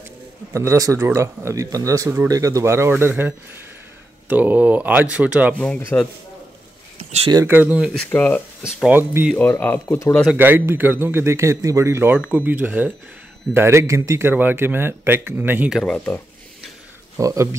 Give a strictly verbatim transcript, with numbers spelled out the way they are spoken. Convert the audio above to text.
पंद्रह सौ जोड़ा, अभी पंद्रह सौ जोड़े का दोबारा ऑर्डर है। तो आज सोचा आप लोगों के साथ शेयर कर दूं इसका स्टॉक भी और आपको थोड़ा सा गाइड भी कर दूं कि देखें इतनी बड़ी लॉट को भी जो है डायरेक्ट गिनती करवा के मैं पैक नहीं करवाता। और अब।